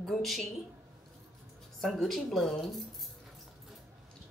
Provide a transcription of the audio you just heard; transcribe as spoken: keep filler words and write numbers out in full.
Gucci, some Gucci Bloom.